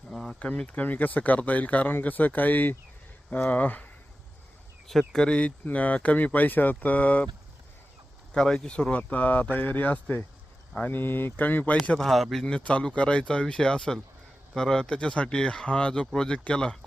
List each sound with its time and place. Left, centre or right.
0.1 s speech: centre
4.9 s speech: centre
8.3 s speech: centre
11.9 s speech: centre